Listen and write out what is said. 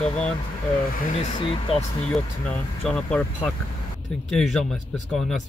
Ավան հունիսի 17-ն է, ճանապարհը փակ, թե կես ժամ այսպես կանգնած։